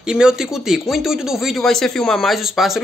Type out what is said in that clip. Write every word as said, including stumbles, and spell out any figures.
E meu tico-tico. O intuito do vídeo vai ser filmar mais os pássaros.